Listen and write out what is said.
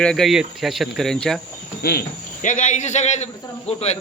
सगळ्या गायी आहेत ह्या शेतकऱ्यांच्या. या गाईचे सगळ्या फोटो आहेत.